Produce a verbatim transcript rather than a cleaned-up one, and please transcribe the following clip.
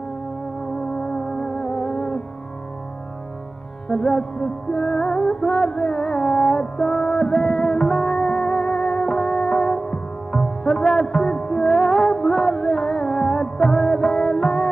रस के भरे तोरे नैन, रस के भरे तोरे।